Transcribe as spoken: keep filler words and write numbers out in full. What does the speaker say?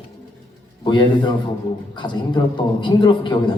뭐 예를 들어서 뭐 가장 힘들었던 힘들어서 기억에.